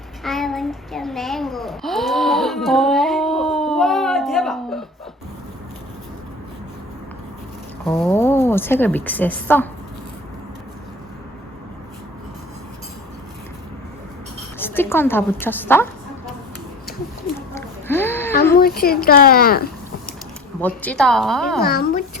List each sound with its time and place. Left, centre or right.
0.3 s a sound: centre
7.9 s a woman's voice: centre
14.6 s a woman's voice: centre
17.5 s a sound: centre
18.5 s speech: left
20.6 s a woman's voice: centre
21.6 s speech: left